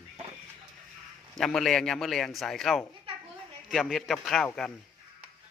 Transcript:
ยามมื้อแลง ยามมื้อแลงสายเข้า เตรียมเฮ็ดกับข้าวกัน